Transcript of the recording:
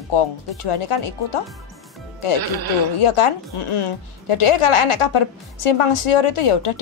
Kong. Tujuannya kan iku toh, kayak gitu, iya kan? Jadi kalau enek kabar simpang siur itu ya udah.